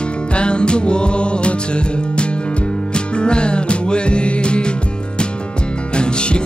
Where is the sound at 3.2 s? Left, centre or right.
Left.